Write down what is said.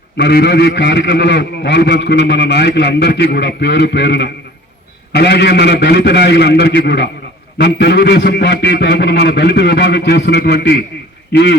మరి ఈరోజు ఈ కార్యక్రమంలో పాల్పంచుకున్న మన నాయకులందరికీ కూడా పేరు పేరున, అలాగే మన దళిత నాయకులందరికీ కూడా మన తెలుగుదేశం పార్టీ తరఫున మన దళిత విభాగం చేస్తున్నటువంటి ఈ